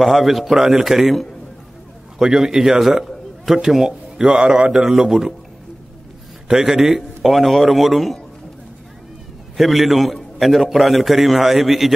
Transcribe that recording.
Hafiz Qur'anil Karim, ko joom ijaza, totti mo yo ar o addana lobbudu. Tawi kadi on e hoore muɗum hebli ɗum e nder Qur'anil Karim haa heɓi ijaza.